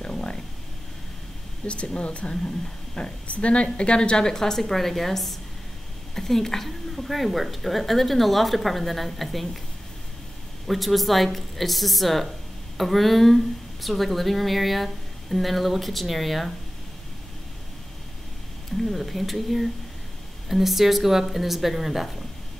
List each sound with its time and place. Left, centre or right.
0.0 s a sound: left
1.7 s a woman's voice: left; by 9.6 s centre
10.7 s a woman's voice: centre
18.8 s a woman's voice: centre